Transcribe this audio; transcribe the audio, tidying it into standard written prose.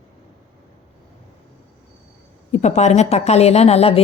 இப்போ பாருங்கள், தக்காளியெல்லாம் நல்லா